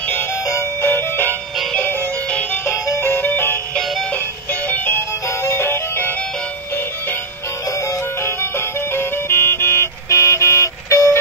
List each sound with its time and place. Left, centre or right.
0.5 s music: left
8.2 s music: left